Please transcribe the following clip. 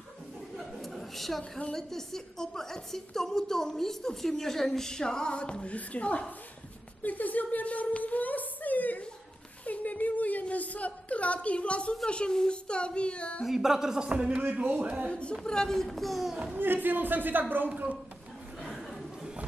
Však hleďte si obléci tomuto místu přiměřen šát. No jistě. A nechte si opět narůst vlasy. Nemilujeme se krátkých vlasů v našem ústavě. Její bratr zase nemiluje dlouhé. Co pravíte? Nic, jenom jsem si tak broukl.